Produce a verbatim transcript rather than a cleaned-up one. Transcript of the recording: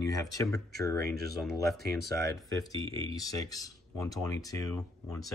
You have temperature ranges on the left-hand side, fifty, eighty-six, one twenty-two, one seventy.